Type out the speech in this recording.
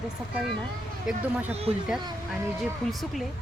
सकाळी ना एकदम अशा फुलत्यात आणि जे फुल सुकले.